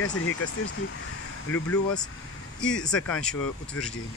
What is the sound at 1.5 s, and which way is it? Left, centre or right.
Speech, centre.